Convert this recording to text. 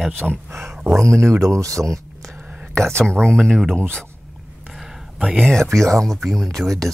Have some Roman noodles, so got some Roman noodles. But yeah, if you all of you enjoyed this.